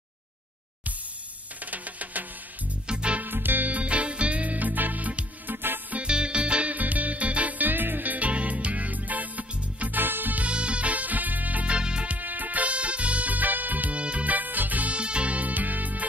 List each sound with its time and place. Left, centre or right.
1.6 s music: right
2.9 s music: right
3.2 s music: right
3.6 s music: right
5.5 s music: right
6.0 s music: right
6.7 s music: right
9.9 s music: right
10.4 s music: right
11.7 s music: right
12.1 s music: right
13.9 s music: right
15.0 s music: right